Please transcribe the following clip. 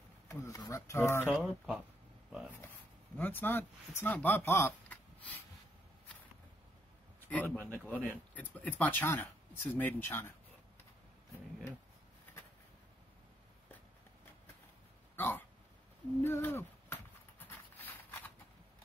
What is this, a Reptar? Reptar Pop vinyl. No, it's not. It's not by Pop. It's probably by Nickelodeon. It's by China. It says made in China. There you go. Oh, no.